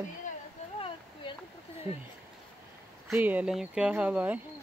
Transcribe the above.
Sí, el leño que ha dejado ahí.